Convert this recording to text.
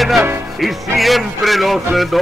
Y siempre los dos.